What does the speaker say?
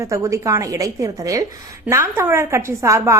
தொகுதிக்கான இடைத்தேர்தலில் நாம் தமிழர் கட்சி சார்பாக.